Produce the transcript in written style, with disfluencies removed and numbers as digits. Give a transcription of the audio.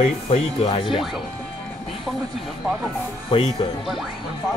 回一格还是两格？回一格。